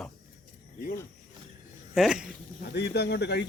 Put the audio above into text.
അത് ഇതങ്ങോട്ട്.